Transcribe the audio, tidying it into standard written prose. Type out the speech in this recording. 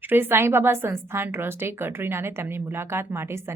શ્રી સાંઈબાબા સંસ્થાન ટ્રસ્ટે કટરીનાને તેમની મુલાકાત માટે.